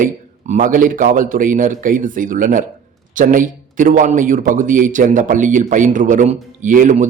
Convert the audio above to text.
மகளிர் காவல்துறையினர் கைது செய்துள்ளனர். சென்னை திருவான்மியூர் பகுதியைச் சேர்ந்த பள்ளியில் பயின்று வரும் 7 முதல்